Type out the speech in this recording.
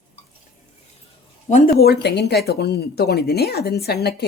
ಒಂದು ಹೋಳು ತೆಂಗಿನಕಾಯಿ ತೊಗೊಂಡಿದ್ದೀನಿ. ಅದನ್ನು ಸಣ್ಣಕ್ಕೆ.